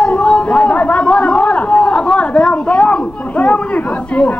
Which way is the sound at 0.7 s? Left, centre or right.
Left.